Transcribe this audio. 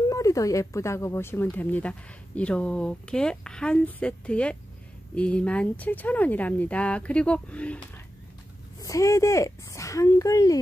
식물이 더 예쁘다고 보시면 됩니다. 이렇게 한 세트에 27,000원이랍니다. 그리고 세대 상글리.